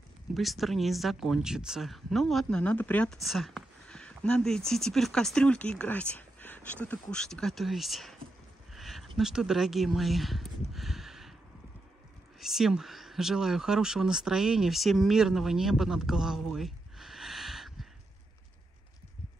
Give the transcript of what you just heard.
Быстро не закончится. Ну ладно, надо прятаться. Надо идти теперь в кастрюльке играть. Что-то кушать готовить. Ну что, дорогие мои, всем желаю хорошего настроения, всем мирного неба над головой.